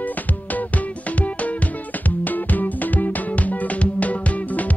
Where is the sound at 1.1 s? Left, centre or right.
Left.